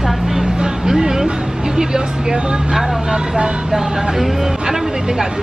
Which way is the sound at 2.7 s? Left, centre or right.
Centre.